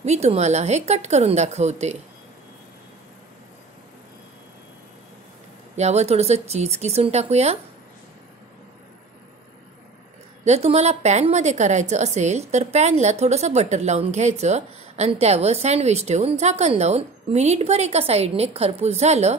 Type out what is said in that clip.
मी तुम्हाला हे कट करून दाखवते. यावर थोडंसं चीज किसून टाकूया. जर तुम्हाला पॅनमध्ये करायचं असेल तर पॅनला थोडंसं बटर लावून घ्यायचं आणि त्यावर सँडविच ठेवून झाकण लावून मिनिटभर एका साईडने खरपूस झालं.